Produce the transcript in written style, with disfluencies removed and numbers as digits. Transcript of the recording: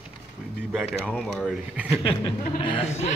We'd be back at home already.